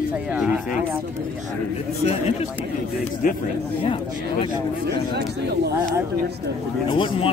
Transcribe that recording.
What do you think? It's interesting. It's different. Yeah. I wouldn't want.